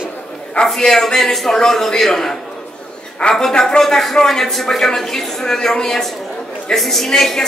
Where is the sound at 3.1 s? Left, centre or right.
Left.